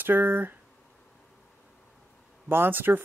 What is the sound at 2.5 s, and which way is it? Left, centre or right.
Speech, right.